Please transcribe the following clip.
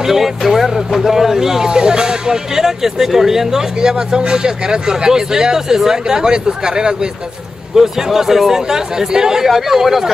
Te voy a responder para mí o para cualquiera que esté corriendo. Es que ya son muchas carreras que organizo. 260, ya, que mejores tus carreras, güey. Estás. 260 está. Ha habido buenas.